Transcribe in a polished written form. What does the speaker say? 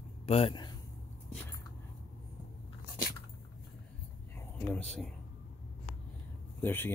But let me see. There she